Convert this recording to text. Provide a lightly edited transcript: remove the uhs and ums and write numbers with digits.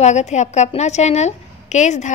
स्वागत है आपका अपना चैनल केश।